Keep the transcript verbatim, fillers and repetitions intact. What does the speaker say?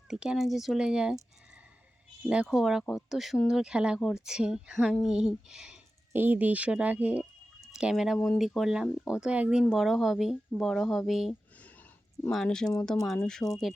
কেন যে চলে যায়। দেখো ওরা কত সুন্দর খেলা করছে। আমি এই দৃশ্যটাকে ক্যামেরা বন্দি করলাম। ও তো একদিন বড় হবে, বড় হবে, মানুষের মতো মানুষ হোক।